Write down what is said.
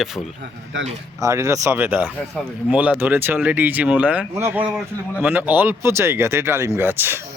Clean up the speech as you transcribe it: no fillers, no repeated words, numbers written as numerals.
ফুল। হ্যাঁ, ডালিয়া। আর এটা সবেদা। হ্যাঁ, সবে। মোলা ধরেছে অলরেডি, এই যে মোলা। মোলা বড় বড় ছিল মোলা। মানে অল্প জায়গাতে ডালিম গাছ।